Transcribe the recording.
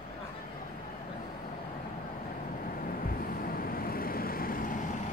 (no speech)